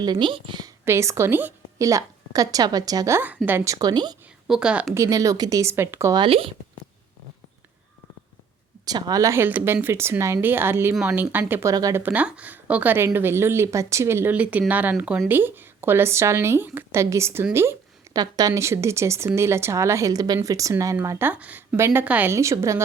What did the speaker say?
వెల్లుల్లిని వేసుకొని ఇలా కచ్చాపచ్చాగా దంచుకొని ఒక గిన్నెలోకి తీసి పెట్టుకోవాలి. చాలా హెల్త్ బెనిఫిట్స్ ఉన్నాయండి. అర్లీ మార్నింగ్ అంటే పొరగడుపున ఒక 2 వెల్లుల్లి, పచ్చి వెల్లుల్లి తిన్నారనుకోండి, కొలెస్ట్రాల్ని తగ్గిస్తుంది, రక్తాన్ని శుద్ధి చేస్తుంది. ఇలా చాలా హెల్త్ బెనిఫిట్స్ ఉన్నాయన్నమాట. బెండకాయల్ని శుభ్రంగా